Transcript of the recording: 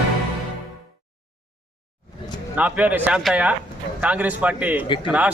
నా పేరు శాంతయ్య, కాంగ్రెస్ పార్టీ రాష్ట్ర.